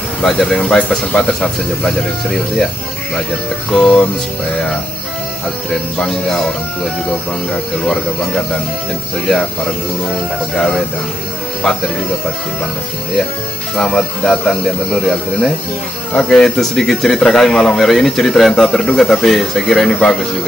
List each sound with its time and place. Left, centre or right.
0.2 s speech: centre
3.7 s speech: centre
5.9 s speech: centre
10.5 s speech: centre
13.7 s speech: centre